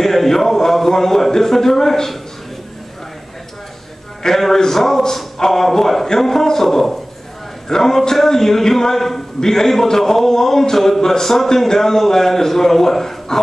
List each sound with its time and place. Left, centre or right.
0.0 s a man's voice: centre
4.2 s a sound: left
4.6 s a man's voice: centre